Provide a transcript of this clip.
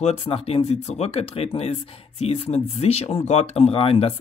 Kurz nachdem sie zurückgetreten ist, sie ist mit sich und Gott im Reinen. Das